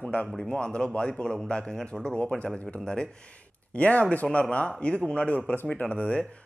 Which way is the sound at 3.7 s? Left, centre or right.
Left.